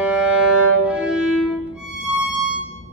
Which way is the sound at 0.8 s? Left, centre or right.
Centre.